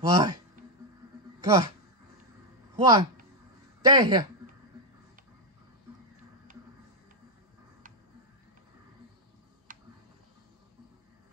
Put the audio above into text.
Why? God. Why? Stay here.